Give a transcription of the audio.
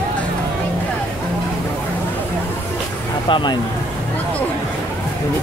Apa main? Putu.